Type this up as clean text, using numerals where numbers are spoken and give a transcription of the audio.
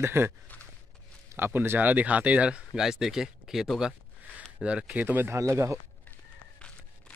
आपको नज़ारा दिखाते हैं इधर गाइस, देखिए खेतों का, इधर खेतों में धान लगा हो।